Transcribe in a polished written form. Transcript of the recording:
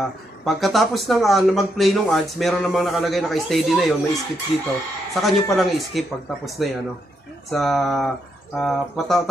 Pagkatapos ng mag-play ng ads, meron namang nakalagay naka-steady na yon, may skip dito. Sa kanyo pa lang i-skip pagtapos na yan, ano. Sa